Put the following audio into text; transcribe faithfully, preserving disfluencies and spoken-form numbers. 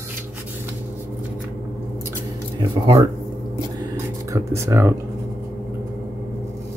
Half a heart. Cut this out.